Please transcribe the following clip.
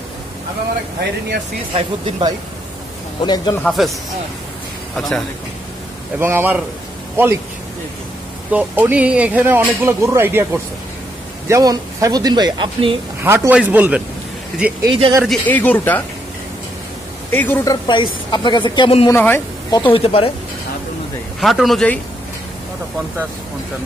আমি আমার এক ভাইরে নিয়ে আসছি, সাইফুদ্দিন ভাই, উনি একজন হাফেজ, আচ্ছা, এবং আমার কলিগ। তো উনি এখানে অনেকগুলো গরুর আইডিয়া করছে। যেমন সাইফুদ্দিন ভাই, আপনি হার্ট ওয়াইজ বলবেন যে এই জায়গার যে এই গরুটার প্রাইস আপনার কাছে কেমন মনে হয়, কত হইতে পারে হাট অনুযায়ী? 50, 55।